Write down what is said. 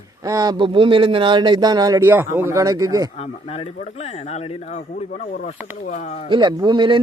இப்போ பூமியிலேருந்து 4 அடி தான் 4 அடியா உங்கள் கணக்குக்கு? ஆமாம், 4 அடி போட்டுக்கலாம். 4 அடி கூடி போனால் ஒரு வருஷத்தில். இல்லை, பூமியிலேருந்து.